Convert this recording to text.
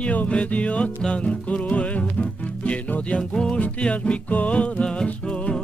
Me dio tan cruel, lleno de angustias mi corazón.